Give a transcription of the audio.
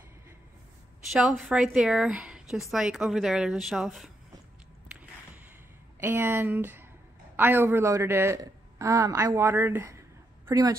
Shelf right there, just like over there, there's a shelf. And I overloaded it. I watered pretty much